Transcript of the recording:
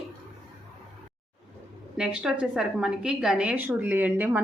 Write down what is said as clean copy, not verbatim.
Next వచ్చేసరికి మనకి గణేష్ ఉర్లి అండి.